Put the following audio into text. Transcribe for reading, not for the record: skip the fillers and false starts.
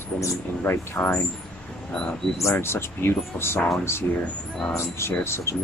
Been in right time. We've learned such beautiful songs here, shared such